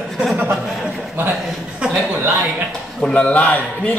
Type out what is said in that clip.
ไม่และกดไล่กัน คนละไล่นี่